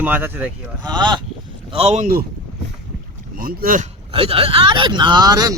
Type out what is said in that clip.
মাছ আছে দেখি এবার। হ্যাঁ ও বন্ধু, বন্ধু, আরে না রে।